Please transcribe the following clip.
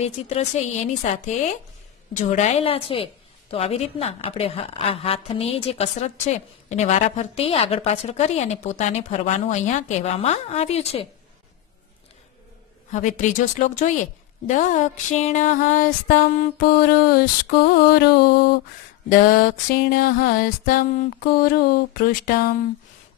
ચિત્ર છે એ એની સાથે જોડાયેલા છે. તો આવી રીતના આપણે આ હાથની જે કસરત છે એને વારાફરતી આગળ પાછળ કરી અને પોતાને ફરવાનું અહીંયા કહેવામાં આવ્યું છે. હવે ત્રીજો શ્લોક જોઈએ. દક્ષિણ હસ્તમ પુરુષ કુરુ, દક્ષિણ હસ્તમ કુરુ પૃષ્ઠમ.